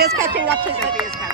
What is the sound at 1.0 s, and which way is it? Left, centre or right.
Run, centre.